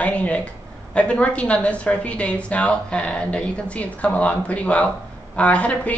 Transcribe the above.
Dining rig. I've been working on this for a few days now, and you can see it's come along pretty well. I had a pretty